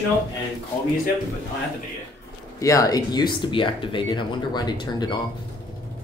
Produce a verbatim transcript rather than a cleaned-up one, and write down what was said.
And call museum, but not activated. Yeah, it used to be activated. I wonder why they turned it off.